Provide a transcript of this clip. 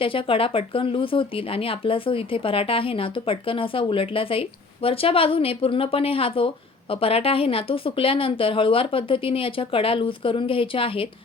त्याच्या कडा पटकन लूज होतील आणि आपला जो इथे पराठा आहे ना तो पटकन असा उलटला जाईल. वरच्या बाजूने पूर्णपणे हा जो पराठा आहे ना तो सुकल्यानंतर हळूवार पद्धतीने याच्या कडा लूज करून घ्यायच्या आहेत.